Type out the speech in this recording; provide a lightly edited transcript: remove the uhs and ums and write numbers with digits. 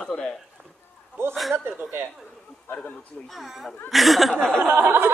それ。防水になってる時計。あれが後の遺品となる。